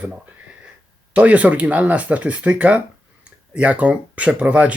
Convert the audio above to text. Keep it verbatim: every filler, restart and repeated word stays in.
To jest oryginalna statystyka, jaką przeprowadził.